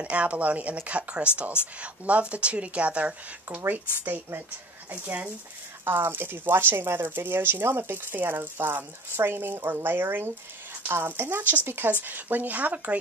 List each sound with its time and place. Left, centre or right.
0.0 s speech: right
3.4 s speech: right